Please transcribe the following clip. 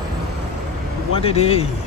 What a day.